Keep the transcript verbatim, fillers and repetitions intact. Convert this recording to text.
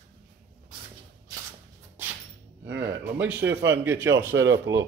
All right, let me see if I can get y'all set up a little.